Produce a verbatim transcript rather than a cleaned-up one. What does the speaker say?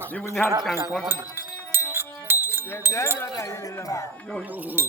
இவ்வளவு நேரத்துக்கு அங்க சொல்றது. ஐயோ, ஐயோ.